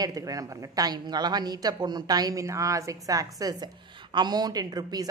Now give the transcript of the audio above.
எடுத்துக்கிறேன் பாருங்கள். டைம் இங்கே அழகாக நீட்டாக போடணும். Time in hours, X axis, amount in rupees.